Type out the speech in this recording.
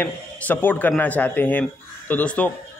Support करना चाहते हैं। तो दोस्तों,